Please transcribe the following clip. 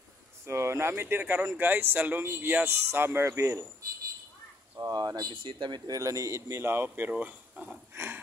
So nami dir karon guys sa Lumbia Somerville. Nagbisita mi diri ni Idmilao pero.